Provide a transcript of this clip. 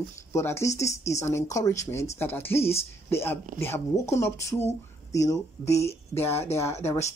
But at least this is an encouragement that at least they have woken up to, you know, their.